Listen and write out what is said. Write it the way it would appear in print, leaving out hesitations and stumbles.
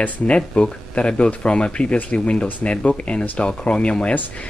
S netbook that I built from a previously Windows netbook and installed ChromiumOS.